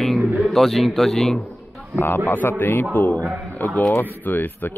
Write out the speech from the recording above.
Todinho, todinho. Ah, passatempo. Eu gosto isso daqui.